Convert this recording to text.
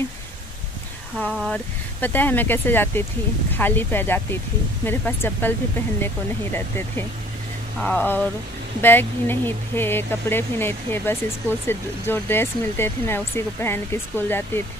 और पता है मैं कैसे जाती थी? खाली पैर जाती थी। मेरे पास चप्पल भी पहनने को नहीं रहते थे और बैग भी नहीं थे, कपड़े भी नहीं थे। बस स्कूल से जो ड्रेस मिलते थे मैं उसी को पहन के स्कूल जाती थी।